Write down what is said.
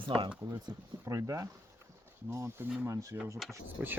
Знаю, коли це пройде, але тим не менше я вже почав.